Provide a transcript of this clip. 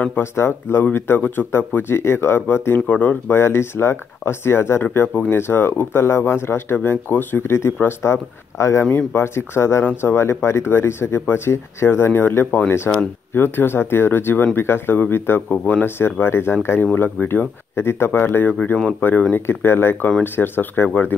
प्रस्ताव लघुवित्तको चुक्ता पुँजी 1 अर्ब 3 करोड 42 लाख 80 हजार रुपियाँ पुग्नेछ। उक्त लाभांश राष्ट्र ब्याङ्कको स्वीकृति प्रस्ताव आगामी वार्षिक साधारण सभाले पारित गरिसकेपछि शेयरधनीहरूले पाउनेछन्। यो थियो साथीहरू, जीवन विकास लघुवित्तको बोनस सेयर बारे जानकारीमूलक भिडियो। यदि तपाईहरुलाई यो भिडियो मन पर्यो भने कृपया like, comment, share, subscribe गरिदिनु।